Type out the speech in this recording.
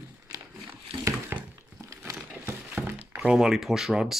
Chromoly push rods.